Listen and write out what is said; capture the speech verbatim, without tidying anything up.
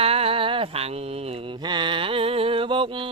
Thằng hạ bút.